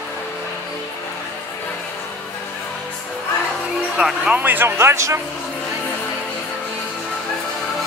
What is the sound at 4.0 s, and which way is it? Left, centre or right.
Speech, centre.